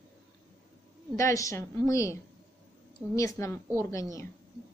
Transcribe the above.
Дальше мы в местном органе.